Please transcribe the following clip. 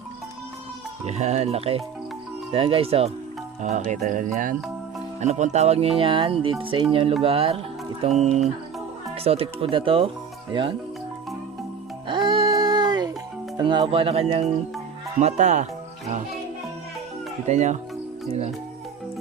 Yan, laki. Yan guys, oh. Oh, kita na yan. Ano pong tawag niyo yan dito sa inyong lugar? Itong exotic food na to. Ayan. Ay! Ang haba na kanyang mata. Ah. Kita niyo? Yan oh.